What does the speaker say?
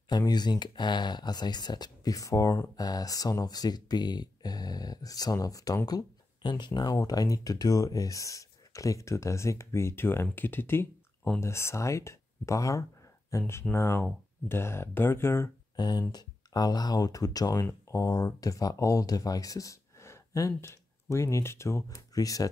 I'm using, as I said before, Sonoff Zigbee Sonoff dongle. And now what I need to do is click to the Zigbee2MQTT on the side bar, and now the burger, and allow to join all devices, and we need to reset.